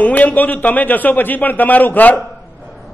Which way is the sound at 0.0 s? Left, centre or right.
Left.